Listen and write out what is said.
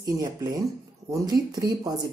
In a plane, only three possible.